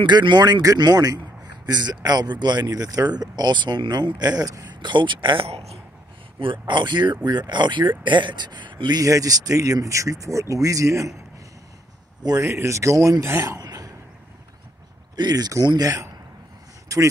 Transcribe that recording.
Good morning, good morning. This is Albert Gladney III, also known as Coach Al. We're out here. We are out here at Lee Hedges Stadium in Shreveport, Louisiana, where it is going down. It is going down.